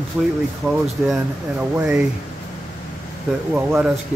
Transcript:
Completely closed in a way that will let us get.